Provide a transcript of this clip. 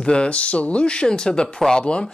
The solution to the problem